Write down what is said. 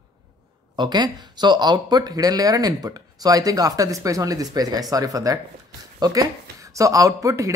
Okay, so output, hidden layer and input. So I think after this page only this page, guys, sorry for that. Okay, so output, hidden